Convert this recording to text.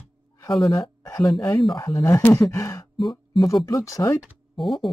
Helena A, not Helena, Mother Bloodside. Oh.